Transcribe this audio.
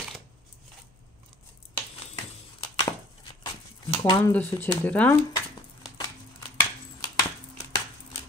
Quando succederà?